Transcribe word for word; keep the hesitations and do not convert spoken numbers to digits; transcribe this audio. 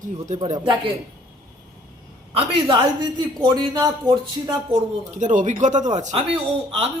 কি হতে পারে আপনার? দেখেন, আমি রাজনীতি করি না, করছি না, করব না। কিন্তু একটা অভিজ্ঞতা তো আছে। আমি ও- আমি।